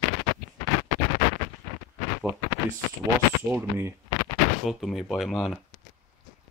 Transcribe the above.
But this was sold to me by a man.